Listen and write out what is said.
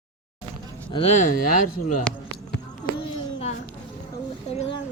அதான் யார் சொல்லுவா? அவங்க சொல்லுவாங்க.